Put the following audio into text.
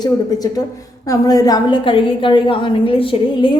പിടിപ്പിച്ചിട്ട് നമ്മൾ രാവിലെ കഴുകി കഴുകുകയാണെങ്കിലും ശരി, ഇല്ലെങ്കിൽ.